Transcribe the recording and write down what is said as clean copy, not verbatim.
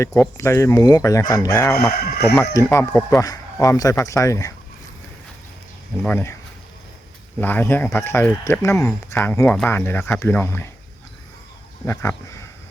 กบใส่หมูไปอย่างสั่นแล้วมักผมมักกินอ้อมกบตัวอ้อมใส่ผักไส้เนี่ย เห็นบ่นี่ หลายแห้งผักไส้เก็บน้ำขางหัวบ้านนี่แหละครับ พี่น้องนี่ นะครับ